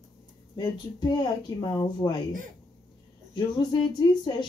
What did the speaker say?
mais du Père qui m'a envoyé. Je vous ai dit ces